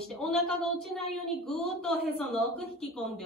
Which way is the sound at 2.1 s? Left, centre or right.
Left.